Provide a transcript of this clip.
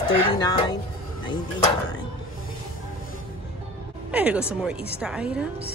$39.99. Here goes some more Easter items.